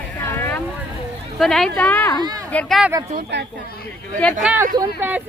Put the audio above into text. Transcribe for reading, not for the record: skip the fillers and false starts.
ตัวไหนจ้า 79กับ083 79084